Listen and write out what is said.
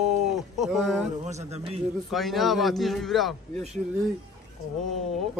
Evet. Kaynağı ateş bir. Yeşillik. Oo.